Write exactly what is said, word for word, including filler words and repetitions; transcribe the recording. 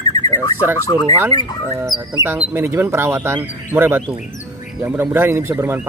Secara keseluruhan eh, tentang manajemen perawatan murai batu. Ya, mudah-mudahan ini bisa bermanfaat.